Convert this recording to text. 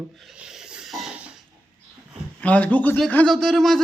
आज डोकंच लय खांजावतंय रे माझं.